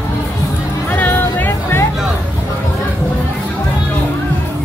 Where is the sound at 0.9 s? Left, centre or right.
Left.